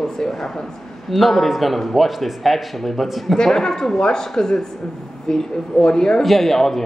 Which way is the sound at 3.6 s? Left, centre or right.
Centre.